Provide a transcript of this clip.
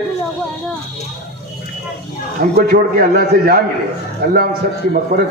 हमको छोड़ के अल्लाह से जा मिले। अल्लाह हम सब की मग़फ़िरत।